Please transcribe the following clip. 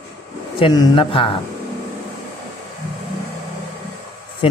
เส้นหน้าผาก เส้น